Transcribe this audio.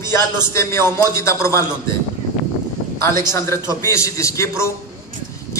Άλλωστε με ομότητα προβάλλονται. Αλεξανδρετοποίηση της Κύπρου.